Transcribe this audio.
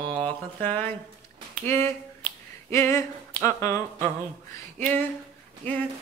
All the time. Yeah, yeah, oh, oh, oh. Yeah, yeah.